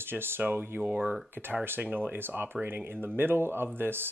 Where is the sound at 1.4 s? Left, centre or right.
Left.